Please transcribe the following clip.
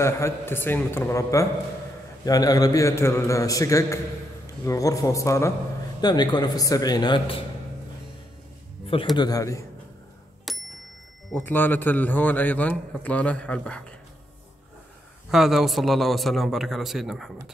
مساحة 90 متر مربع، يعني أغلبية الشقق الغرفة والصالة دائما يكونوا في السبعينات في الحدود هذه. وإطلالة الهول أيضا إطلالة على البحر. هذا وصلى الله وسلم وبارك على سيدنا محمد.